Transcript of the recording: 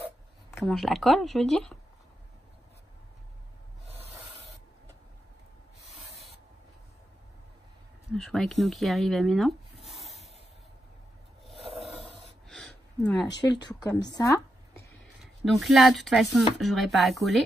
Comment je la colle, je veux dire. Je vois avec nous qui arrive à maintenant. Voilà, je fais le tout comme ça. Donc là, de toute façon, j'aurai pas à coller.